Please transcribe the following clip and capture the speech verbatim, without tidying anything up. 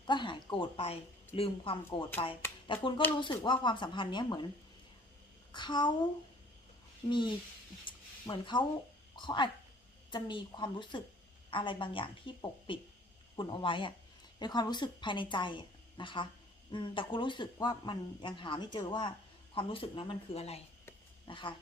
ก็หายโกรธไป ลืมความโกรธไป แต่คุณก็รู้สึกว่าความสัมพันธ์เนี้ยเหมือนเขามีเหมือนเขาเขาอาจจะมีความรู้สึกอะไรบางอย่างที่ปกปิดคุณเอาไว้อะเป็นความรู้สึกภายในใจอะนะคะอืมแต่คุณรู้สึกว่ามันยังหาไม่เจอว่าความรู้สึกนั้นมันคืออะไรนะคะ